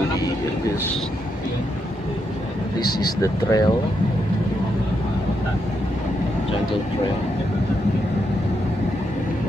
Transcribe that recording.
This is the trail, jungle trail.